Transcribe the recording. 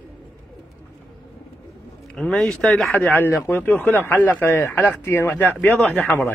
ما يشتري لحد يعلق، والطيور كلها محلقة، حلقتين، واحدة بيض واحدة حمراء.